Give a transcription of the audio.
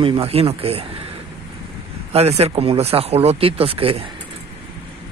Me imagino que ha de ser como los ajolotitos que